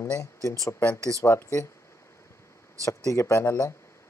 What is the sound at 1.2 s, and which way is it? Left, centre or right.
Speech, left.